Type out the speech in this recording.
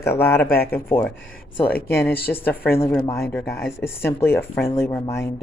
A lot of back and forth. So again, it's just a friendly reminder, guys. It's simply a friendly reminder.